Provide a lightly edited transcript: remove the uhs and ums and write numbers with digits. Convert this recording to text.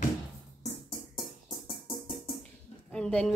And then